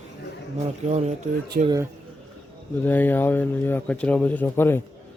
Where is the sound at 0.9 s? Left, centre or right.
Right.